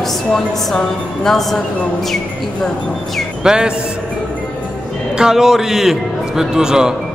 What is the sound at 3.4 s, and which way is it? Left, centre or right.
Speech, centre.